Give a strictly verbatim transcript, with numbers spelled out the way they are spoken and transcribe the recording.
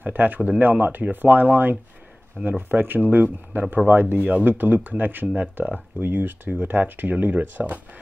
Attach with a nail knot to your fly line, and then a perfection loop that'll provide the uh, loop-to-loop connection that uh, you'll use to attach to your leader itself.